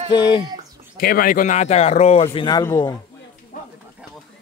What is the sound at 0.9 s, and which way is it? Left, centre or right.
Speech, left.